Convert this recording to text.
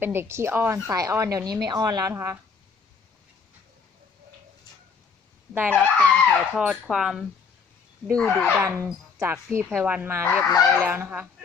เป็นเด็กขี้อ้อนสายอ้อนเดี๋ยวนี้ไม่อ้อนแล้วนะคะ ได้รับการถ่ายทอดความ ดื้อดุดันจากพี่ไพวันมาเรียบร้อยแล้วนะคะ